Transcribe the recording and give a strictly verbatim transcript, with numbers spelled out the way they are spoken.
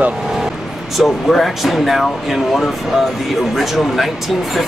So we're actually now in one of uh, the original nineteen fifty.